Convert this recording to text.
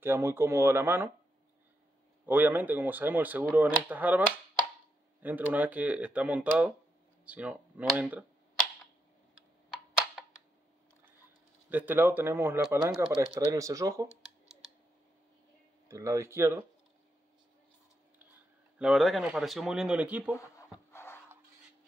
Queda muy cómodo a la mano. Obviamente, como sabemos, el seguro en estas armas entra una vez que está montado, si no, no entra. De este lado tenemos la palanca para extraer el cerrojo, del lado izquierdo. La verdad que nos pareció muy lindo el equipo.